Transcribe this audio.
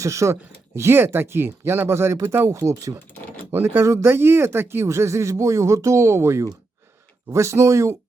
Що є такі. Я на базарі питав у хлопців. Вони кажуть, да є такі вже з різьбою готовою. Весною.